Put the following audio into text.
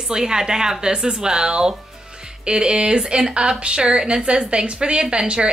Had to have this as well. It is an Up shirt and it says, thanks for the adventure.